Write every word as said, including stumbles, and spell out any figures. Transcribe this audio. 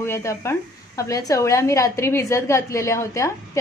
बघूयात आपण. आपल्या चवळ्या मी रात्री भिजत घातलेल्या होत्या.